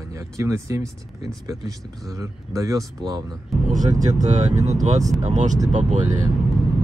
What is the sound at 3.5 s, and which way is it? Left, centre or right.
Speech, centre.